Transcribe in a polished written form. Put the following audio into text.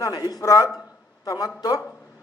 இஃப்ராத், தமத்தோ,